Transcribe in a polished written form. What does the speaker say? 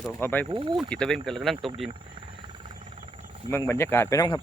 เอาไปพูดกิตะเวนกำลังตกดิน เมืองบรรยากาศไปน้องครับ